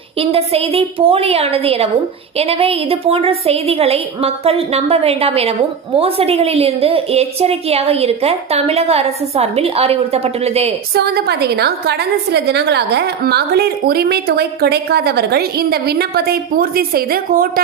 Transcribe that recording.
இந்த செய்தி போலியானது எனவும், எனவே இது போன்ற செய்திகளை மக்கள் நம்ப வேண்டாம் எனவும் மோசடிகளிலிருந்து எச்சரிக்கையாக இருக்க தமிழக அரசு சார்பில் அறிவுறுத்தப்பட்டுள்ளது. சோ வந்து பாத்தீங்கன்னா கடந்த சில தினங்களாக மகளிர் உரிமை தொகை கிடைக்காதவர்கள் இந்த விண்ணப்பத்தை பூர்த்தி செய்து கோட்ட